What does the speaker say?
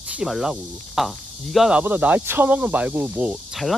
치지 말라고. 아, 네가 나보다 나이 처먹은 말고 뭐 잘난.